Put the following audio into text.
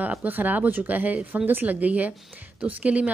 आपका ख़राब हो चुका है, फंगस लग गई है, तो उसके लिए मैं।